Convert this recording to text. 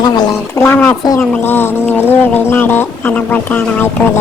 துலாம் ராசி நம்மளே நீங்கள் வெளியூர் வெளிநாடு அந்த போகிறதுக்கான வாய்ப்புகள்.